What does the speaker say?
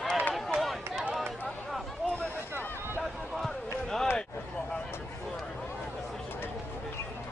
Nice.